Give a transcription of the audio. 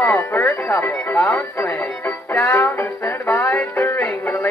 First couple, bounce swing. Down the center, divide the ring with a.